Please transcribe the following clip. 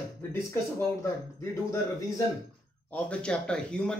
We discuss about we do the revision of the chapter Human.